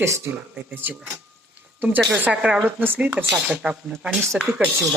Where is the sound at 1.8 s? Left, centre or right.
Right.